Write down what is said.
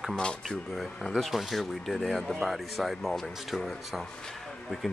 Come out too good. Now this one here, we did add the body side moldings to it, so we can